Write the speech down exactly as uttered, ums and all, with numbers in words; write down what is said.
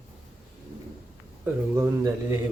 रंगवून झालेले हे.